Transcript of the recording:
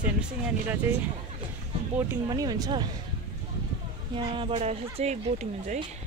हेर्नुहोस्, यहाँनिर चाहिँ बोटिङ पनि हुन्छ। यहाँबाट चाहिँ बोटिङ हुन्छ है।